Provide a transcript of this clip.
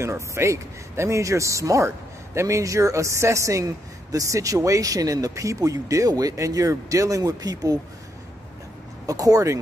Or fake. That means you're smart. That means you're assessing the situation and the people you deal with, and you're dealing with people accordingly.